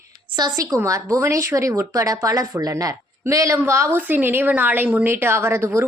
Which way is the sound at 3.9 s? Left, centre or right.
Right.